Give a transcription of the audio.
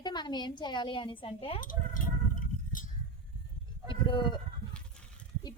అయితే మనం ఏం చేయాలి అనేసి అంటే ఇప్పుడు.